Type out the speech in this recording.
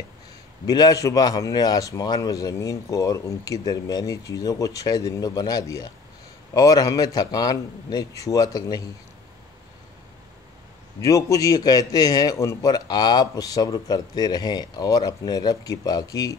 बिलाशुबा हमने आसमान व ज़मीन को और उनकी दरमियानी चीज़ों को 6 दिन में बना दिया और हमें थकान ने छुआ तक नहीं। जो कुछ ये कहते हैं उन पर आप सब्र करते रहें और अपने रब की पाकी।